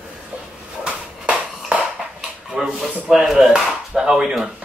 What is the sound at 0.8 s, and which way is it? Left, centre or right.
Bouncing, centre.